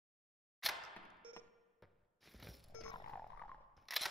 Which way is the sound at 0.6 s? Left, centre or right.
Centre.